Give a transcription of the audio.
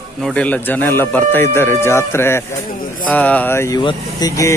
ನೋಡಿ, ಎಲ್ಲ ಜನ ಎಲ್ಲ ಬರ್ತಾ ಇದ್ದಾರೆ ಜಾತ್ರೆ. ಇವತ್ತಿಗೆ.